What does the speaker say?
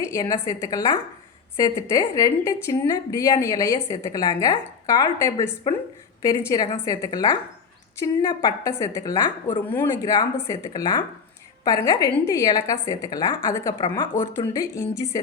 எண்ணெய் சேர்த்துக்கலாம். சேர்த்துட்டு 2 சின்ன பிரியாணி இலையை சேர்த்துக்கலாங்க. 1/4 டேபிள் ஸ்பூன் பெருஞ்சீரகம் சேர்த்துக்கலாம். சின்ன பட்டை சேர்த்துக்கலாம். ஒரு 3 கிராம்பு சேர்த்துக்கலாம். பாருங்கள், 2 ஏலக்காய் சேர்த்துக்கலாம். அதுக்கப்புறமா ஒரு துண்டு இஞ்சி.